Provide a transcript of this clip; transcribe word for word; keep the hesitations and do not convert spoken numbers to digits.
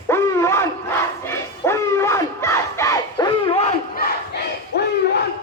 We want, we want, we want, we want.